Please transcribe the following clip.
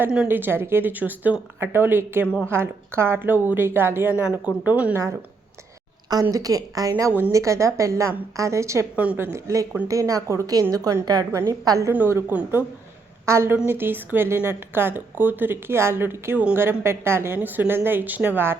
నుండి జరిగేది చూస్తూ ఆటోలు ఎక్కే మొహాలు కారులో ఊరేగాలి అని అనుకుంటూ ఉన్నారు. అందుకే అయినా ఉంది కదా పెళ్ళాం, అదే చెప్పుంటుంది, లేకుంటే నా కొడుకు ఎందుకు అంటాడు అని పళ్ళు నూరుకుంటూ అల్లుడిని తీసుకువెళ్ళినట్టు కాదు, కూతురికి అల్లుడికి ఉంగరం పెట్టాలి అని సునంద ఇచ్చిన.